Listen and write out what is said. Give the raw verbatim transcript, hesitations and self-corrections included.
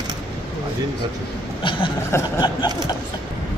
I didn't touch it.